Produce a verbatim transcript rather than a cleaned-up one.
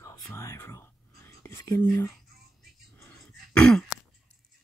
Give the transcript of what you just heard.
Go viral. Just getting you.